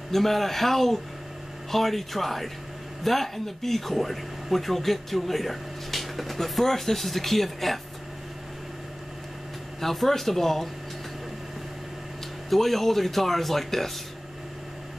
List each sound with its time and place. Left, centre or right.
0.1 s speech: centre
9.8 s speech: centre
12.4 s speech: centre